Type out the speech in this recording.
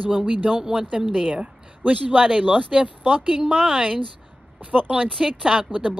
When we don't want them there, which is why they lost their fucking minds on TikTok with the